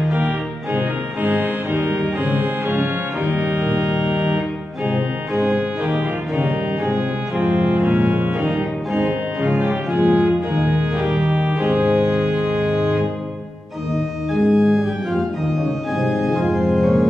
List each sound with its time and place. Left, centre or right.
0.7 s organ: right
6.4 s music: right
9.4 s organ: right
12.1 s music: centre
13.9 s organ: centre